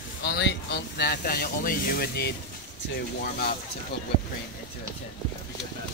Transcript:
Only Nathaniel, only you would need to warm up to put whipped cream into a tin.